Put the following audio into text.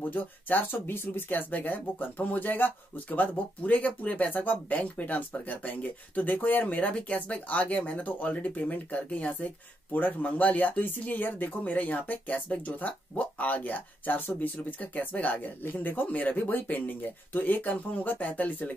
वो जो 420 rupees cashback है वो कंफर्म हो जाएगा। उसके बाद वो पूरे के पूरे पैसा को आप बैंक पे ट्रांसफर कर पाएंगे। तो देखो यार मेरा भी कैशबैक आ गया, मैंने तो ऑलरेडी पेमेंट करके यहाँ से एक प्रोडक्ट मंगवा लिया, तो इसीलिए यार देखो मेरा यहाँ पे कैशबैक जो था वो आ गया, 420 रुपीज का कैशबैक आ गया। लेकिन देखो मेरा भी वही पेंडिंग है, तो एक कंफर्म होगा 45 से।